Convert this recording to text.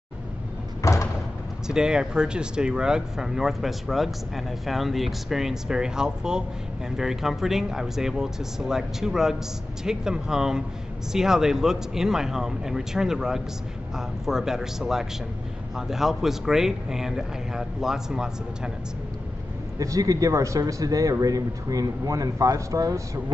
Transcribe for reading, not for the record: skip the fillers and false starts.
Today I purchased a rug from Northwest Rugs and I found the experience very helpful and very comforting. I was able to select two rugs, take them home, see how they looked in my home, and return the rugs for a better selection. The help was great and I had lots and lots of attendance. If you could give our service today a rating between 1 and 5 stars,